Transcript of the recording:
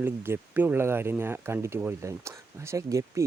ഗപ്പിയുള്ള കാര്യം ഞാൻ കണ്ടിട്ട് പോയില്ല. പക്ഷേ ഗപ്പി.